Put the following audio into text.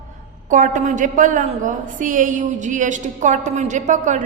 Cot म्हणजे पलंग. CAUGHT, caught म्हणजे पकडलं.